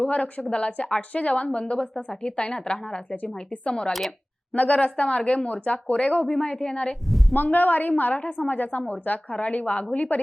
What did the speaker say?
गृहरक्षक दलाचे 800 जवान बंदोबस्तासाठी तैनात राहणार असल्याची माहिती समोर आली आहे. नगर रस्त्यामार्गे मोर्चा कोरेगाव भीमा येथे येणार आहे. मंगळवारी मराठा समाजाचा मोर्चा खराडी वाघोली.